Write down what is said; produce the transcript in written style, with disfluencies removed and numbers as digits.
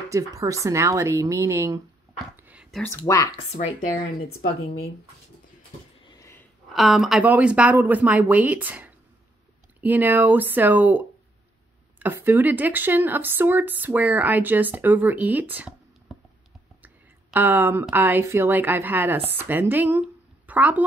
Personality, meaning there's wax right there and it's bugging me. I've always battled with my weight, you know, so a food addiction of sorts where I just overeat. I feel like I've had a spending problem.